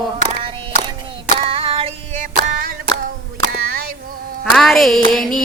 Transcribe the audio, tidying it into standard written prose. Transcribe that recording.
હારે એની ડાળીએ પાલ બહુ આવ્યો. હારે એની.